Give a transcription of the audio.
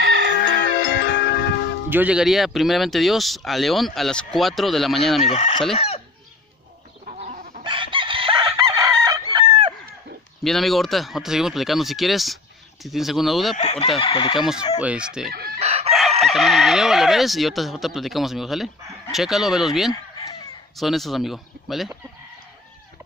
Yo llegaría primeramente Dios a León a las 4 de la mañana, amigo, ¿sale? Bien, amigo, ahorita seguimos platicando si quieres. Si tienes alguna duda, ahorita platicamos, te mando el video, lo ves y ahorita platicamos, amigo, ¿sale? Chécalo, velos bien. Son esos, amigo, ¿vale?